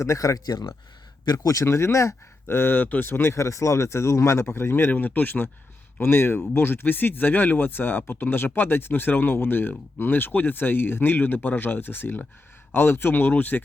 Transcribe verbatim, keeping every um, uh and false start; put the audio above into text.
Не характерно. Перкочин Ріне, е, тобто вони хар- славляться, ну, у мене, по крайней мере, вони точно вони можуть висіти, завялюватися, а потім навіть падати, але все одно вони не шкодяться і гниллю не поражаються сильно. Але в цьому році.